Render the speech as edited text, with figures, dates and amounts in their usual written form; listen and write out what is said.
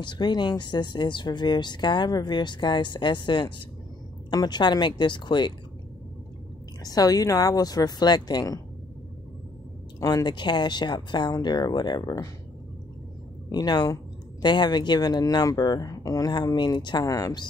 Greetings, this is Revere Sky, Revere Sky's Essence. I'm going to try to make this quick. So, you know, I was reflecting on the Cash App founder or whatever. You know, they haven't given a number on how many times.